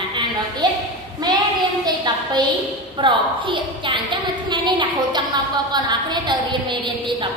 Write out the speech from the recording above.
អានម្ដងទៀត មេរៀនទី12 ប្រភាគ។ ចា អញ្ចឹងនៅថ្ងៃនេះអ្នកគ្រូចង់នាំកូនៗអរគ្នាទៅរៀនមេរៀនទី